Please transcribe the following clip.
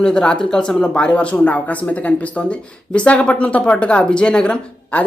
లేదా రాత్రికాల సమయంలో భారీ వర్షం ఉండే అవకాశం అయితే కనిపిస్తోంది. విశాఖపట్నంతో పాటుగా విజయనగరం, అదే.